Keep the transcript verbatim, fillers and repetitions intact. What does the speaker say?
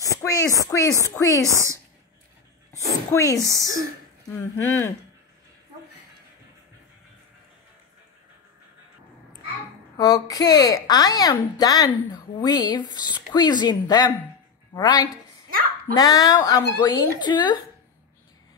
Squeeze, squeeze, squeeze. Squeeze. Mm-hmm. Okay, I am done with squeezing them, right? Now I'm going to